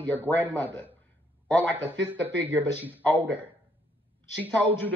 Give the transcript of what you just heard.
Your grandmother. Or like a sister figure, but she's older. She told you to